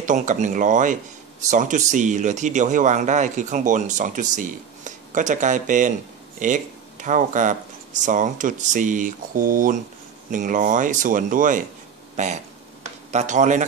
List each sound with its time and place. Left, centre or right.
0.0 s a man's voice: right